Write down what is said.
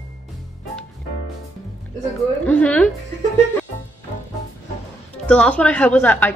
Is it good? Mm-hmm. The last one I had was at